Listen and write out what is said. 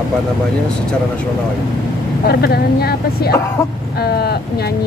Apa namanya secara nasional gitu. Perbedaannya apa sih nyanyi?